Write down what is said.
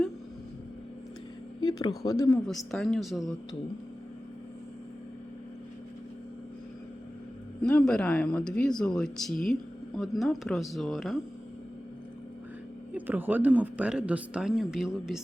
І проходимо в останню золоту. Набираємо дві золоті, одна прозора і проходимо в передостанню білу.